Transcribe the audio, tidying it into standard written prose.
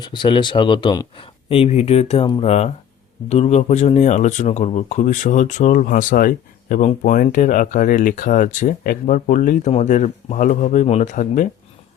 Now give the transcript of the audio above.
স্পেশালে স্বাগতম। এই ভিডিওতে আমরা দুর্গাপুজো নিয়ে আলোচনা করব। খুবই সহজ সরল ভাষায় এবং পয়েন্টের আকারে লেখা আছে, একবার পড়লেই তোমাদের ভালোভাবেই মনে থাকবে।